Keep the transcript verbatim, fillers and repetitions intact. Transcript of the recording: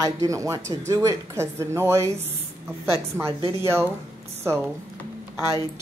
I didn't want to do it 'cause the noise affects my video. So I